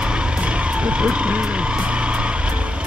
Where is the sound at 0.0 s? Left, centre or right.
Right.